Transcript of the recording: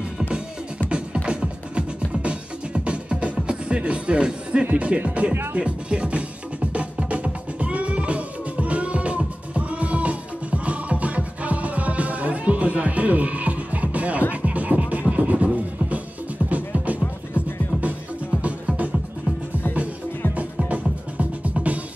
Sinister Syndicate, kit, kit, kit. Those Pumas are new. Hell.